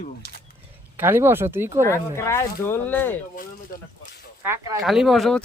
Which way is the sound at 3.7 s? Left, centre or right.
Left.